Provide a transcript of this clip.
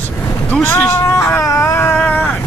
Dusisz!